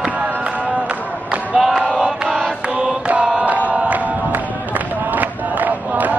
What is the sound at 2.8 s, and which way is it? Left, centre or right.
Chant, right.